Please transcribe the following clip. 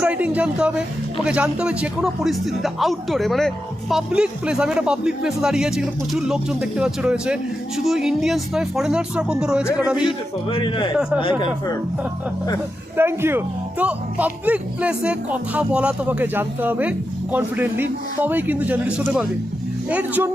Writing জানতে হবে, তোমাকে জানতে হবে যে কোনো পরিস্থিতিতে আউটডোরে, মানে পাবলিক প্লেস। আমি একটা পাবলিক প্লেসে দাঁড়িয়ে আছি, এখানে প্রচুর লোকজন দেখতে পাচ্ছ রয়েছে, শুধু ইন্ডিয়ান্স নয়, ফরেনার্সরা পর্যন্ত রয়েছে, কারণ আমি Beautiful, very nice. I confirm. Thank you. তো পাবলিক প্লেসে কথা বলা তোমাকে জানতে হবে কনফিডেন্টলি, তবেই কিন্তু জার্নালিস্ট হতে পারবে। এর জন্য।